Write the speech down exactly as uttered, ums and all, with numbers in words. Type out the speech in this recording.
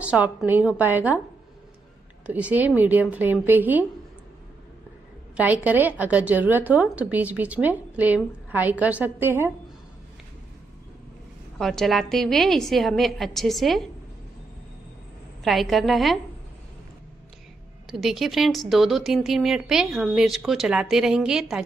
Soft नहीं हो पाएगा। तो इसे मीडियम फ्लेम पे ही फ्राई करें। अगर ज़रूरत हो तो बीच बीच में फ्लेम हाई कर सकते हैं। और चलाते हुए इसे हमें अच्छे से फ्राई करना है। तो देखिए फ्रेंड्स, दो दो तीन तीन मिनट पे हम मिर्च को चलाते रहेंगे ताकि।